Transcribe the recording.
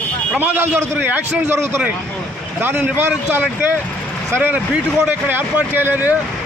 ప్రమాదాలు జరుగుతున్నాయి, యాక్సిడెంట్లు జరుగుతున్నాయి. దాన్ని నివారించాలంటే సరైన బీటు కూడా ఇక్కడ ఏర్పాటు చేయలేదు.